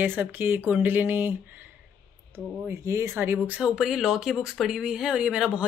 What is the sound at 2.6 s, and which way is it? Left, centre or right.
Speech, right.